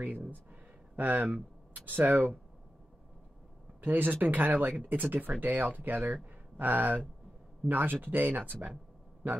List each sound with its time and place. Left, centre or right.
0.9 s speech: right
3.8 s speech: right